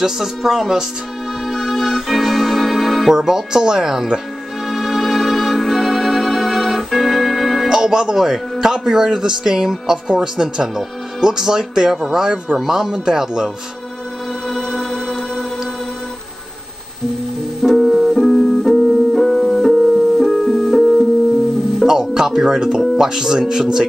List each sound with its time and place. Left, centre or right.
0.0 s a man's voice: centre
1.5 s music: centre
3.1 s a man's voice: centre
4.6 s music: centre
7.7 s a man's voice: centre
14.5 s music: centre
17.6 s music: centre
18.2 s piano: centre
20.2 s music: centre
21.8 s music: centre
23.0 s a man's voice: centre